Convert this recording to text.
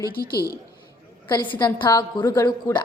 ಪೀಳಿಗೆಗೆ ಕಲಿಸಿದಂಥ ಗುರುಗಳು ಕೂಡ.